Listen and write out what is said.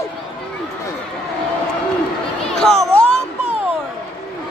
Come on, boy!